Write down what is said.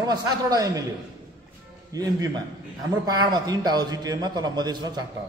हाम्रोमा 7वटा एमएलए हो यो एमपीमा, हाम्रो पहाडमा 3टा हो, जिटिएमा, तल मधेसमा 4टा हो।